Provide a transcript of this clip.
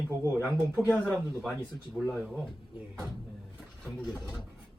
보고 양봉 포기한 사람들도 많이 있을지 몰라요. 예. 예, 전국에서.